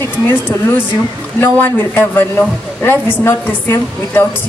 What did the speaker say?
It means to lose you, no one will ever know. Life is not the same without you.